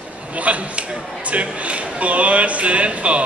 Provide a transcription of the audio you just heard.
1, 2, 4, and 4.